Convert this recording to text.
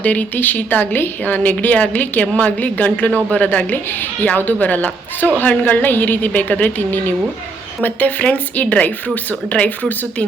ರೀತಿ ಶೀತ ಆಗಲಿ, ನೆಗಡಿ ಆಗಲಿ, ಕೆಮ್ಮಾಗಲಿ, ಗಂಟ್ಲು ನೋವು ಬರೋದಾಗಲಿ ಯಾವುದೂ ಬರಲ್ಲ. ಸೊ ಹಣ್ಣುಗಳನ್ನ ಈ ರೀತಿ ಬೇಕಾದರೆ ತಿನ್ನಿ ನೀವು. ಮತ್ತು ಫ್ರೆಂಡ್ಸ್, ಈ ಡ್ರೈ ಫ್ರೂಟ್ಸು.